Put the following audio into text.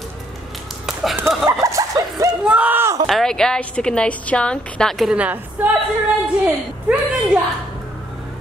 Wow! All right guys, took a nice chunk. Not good enough. Start your engine! Fruit Ninja!